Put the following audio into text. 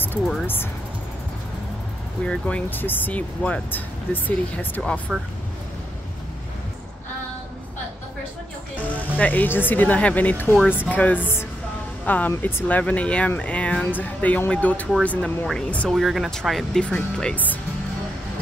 Tours. We are going to see what the city has to offer. But the first one you'll get. The agency didn't have any tours because it's 11 a.m. and they only do tours in the morning, so we are gonna try a different place.